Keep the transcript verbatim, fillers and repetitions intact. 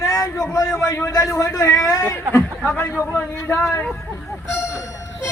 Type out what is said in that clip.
છોકરો ને ભાઈ જોતાલું હોય તો હે, આગળ છોકરો નહીં થાય.